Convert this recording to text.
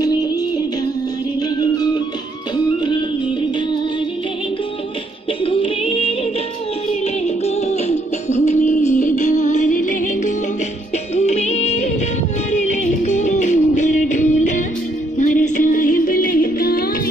घुमेरदार लहंगो, घुमेरदार लहंगो, घुमेरदार लहंगो, घुमेरदार लहंगो, घुमेरदार लहंगो, मारा ढोला मारा साहिब लहका।